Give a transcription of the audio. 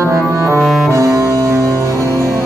(no speech)